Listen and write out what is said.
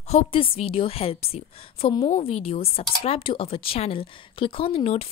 Hope this video helps you. For more videos, subscribe to our channel, click on the notification.